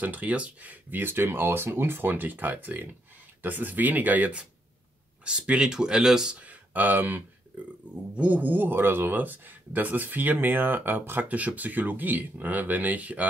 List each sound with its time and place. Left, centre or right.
0.0 s speech: right